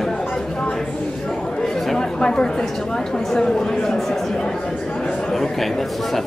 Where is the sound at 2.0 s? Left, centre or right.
Left.